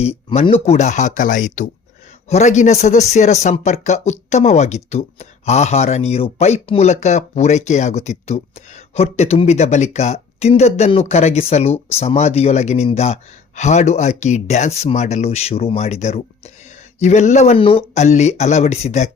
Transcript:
ಮಣ್ಣು ಕೂಡ ಹಾಕಲಾಯಿತು. ಹೊರಗಿನ ಸದಸ್ಯರ ಸಂಪರ್ಕ ಉತ್ತಮವಾಗಿತ್ತು. ಆಹಾರ, ನೀರು ಪೈಪ್ ಮೂಲಕ ಪೂರೈಕೆಯಾಗುತ್ತಿತ್ತು. ಹೊಟ್ಟೆ ತುಂಬಿದ ಬಳಿಕ ತಿಂದದ್ದನ್ನು ಕರಗಿಸಲು ಸಮಾಧಿಯೊಳಗಿನಿಂದ ಹಾಡು ಹಾಕಿ ಡ್ಯಾನ್ಸ್ ಮಾಡಲು ಶುರು ಮಾಡಿದರು. ಇವೆಲ್ಲವನ್ನು ಅಲ್ಲಿ ಅಳವಡಿಸಿದ.